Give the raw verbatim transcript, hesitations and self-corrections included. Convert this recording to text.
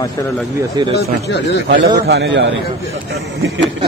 माशाल्लाह लग भी ऐसे रहे, हलफ उठाने जा रहे हैं।